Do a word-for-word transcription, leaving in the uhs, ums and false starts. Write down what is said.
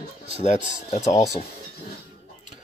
So that's, that's awesome.